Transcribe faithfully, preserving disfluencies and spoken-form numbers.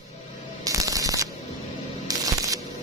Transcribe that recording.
(no speech)